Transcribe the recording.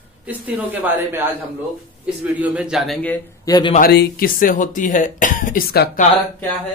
इस तीनों के बारे में आज हम लोग इस वीडियो में जानेंगे। यह बीमारी किससे होती है, इसका कारक क्या है।